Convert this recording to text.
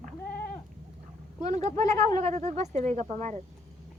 कोण गप्पाला गावलं का तर बसते बाई गप्पा मारत.